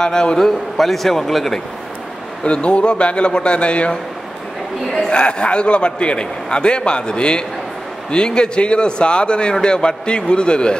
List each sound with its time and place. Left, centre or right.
0.0 s a man's voice: centre
0.4 s speech: centre
2.4 s a man's voice: left